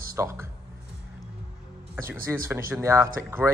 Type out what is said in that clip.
Stock. As you can see, it's finished in the Arctic Grey.